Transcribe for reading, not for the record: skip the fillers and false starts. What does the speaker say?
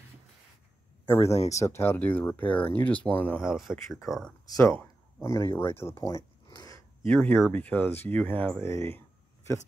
Everything except how to do the repair, and you just want to know how to fix your car. So I'm going to get right to the point. You're here because you have a fifth